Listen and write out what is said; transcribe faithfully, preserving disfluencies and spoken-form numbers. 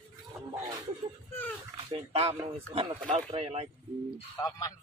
អំបោ ពេលតាមនោះស្មានទៅដល់ត្រីឡៃតាមម៉ាន់។